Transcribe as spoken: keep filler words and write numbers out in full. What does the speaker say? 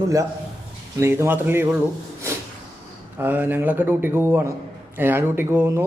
ഇല്ല, നീത് മാത്രമേ ലീവുള്ളൂ. ഞങ്ങളൊക്കെ ഡ്യൂട്ടിക്ക് പോവുകയാണ്. ഞാൻ ഡ്യൂട്ടിക്ക് പോകുന്നു.